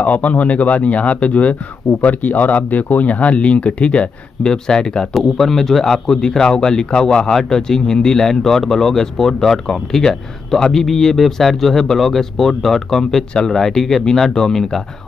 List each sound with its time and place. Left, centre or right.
0.0 s speech: left; by 14.8 s centre